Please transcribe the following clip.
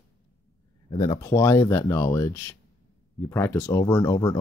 And then apply that knowledge. You practice over and over and